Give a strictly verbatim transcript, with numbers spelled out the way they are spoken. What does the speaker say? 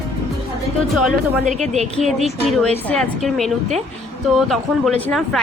তো চলো তোমাদেরকে দেখিয়ে দিই কি রয়েছে আজকের মেনুতে। তো তখন বলেছিলাম ফ্রাইড।